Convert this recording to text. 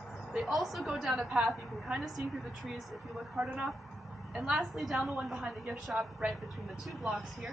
They also go down a path you can kind of see through the trees if you look hard enough. And lastly, down the one behind the gift shop, right between the two blocks here.